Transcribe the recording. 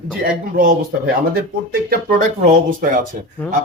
জি, একদম র অবস্থা ভাই, আমাদের প্রত্যেকটা প্রোডাক্ট র অবস্থায় আছে।